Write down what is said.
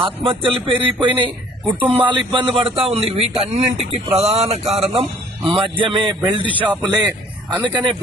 ఆత్మహత్యలు పెరిగిపోయినాయి, కుటుంబాలు ఇబ్బంది పడతా ఉంది. వీటన్నింటికి ప్రధాన కారణం మద్యమే, బెల్ట్ షాపులే. అందుకనే.